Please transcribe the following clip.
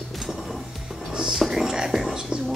Screwdriver, which is